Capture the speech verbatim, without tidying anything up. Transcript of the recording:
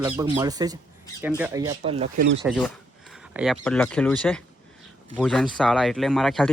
લગભગ મળશે જ, કેમ કે અહીંયા પર લખેલું છે. જો, અહીંયા પર લખેલું છે ભોજનશાળા, એટલે મારા ખ્યાલથી.